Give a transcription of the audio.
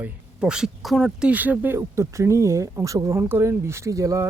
প্রশিক্ষণার্থী হিসেবে উক্ত ট্রেনিংয়ে অংশগ্রহণ করেন 20টি জেলার।